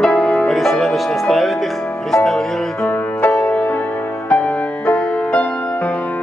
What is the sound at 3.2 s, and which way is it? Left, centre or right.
Music, left.